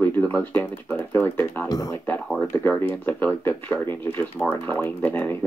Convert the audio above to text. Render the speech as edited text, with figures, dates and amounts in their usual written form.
Do the most damage, but I feel like they're not even like that hard, the Guardians. I feel like the Guardians are just more annoying than anything.